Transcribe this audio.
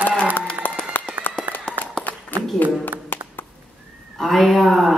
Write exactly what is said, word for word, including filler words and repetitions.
Um, thank you. I, uh...